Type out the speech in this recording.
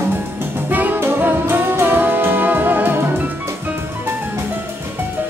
People of the world.